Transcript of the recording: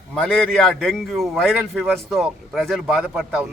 Malaria, dengue, viral ఫీవర్స్తో ప్రజలు బాధపడతా ఉన్నారు.